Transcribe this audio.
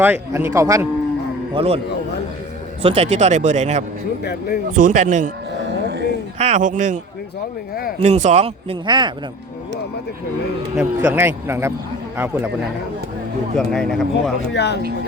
ร้อยอันนี้9,000หัวโล้น สนใจติดต่อได้เบอร์ใดนะครับ 081 081 561 1215 1215พี่น้อง ว่ามาแต่เครื่องเลย เนี่ยเครื่องในนะครับเอาพุ่นละพุ่นนั้นนะอยู่เครื่องในนะครับงัวครับ อย่าง